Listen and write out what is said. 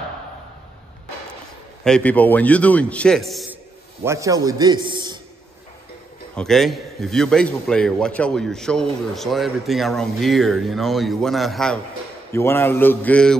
Hey people, when you're doing chest, watch out with this. Okay? If you're a baseball player, watch out with your shoulders or everything around here. You know, you want to look good.